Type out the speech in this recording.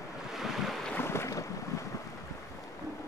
(no speech)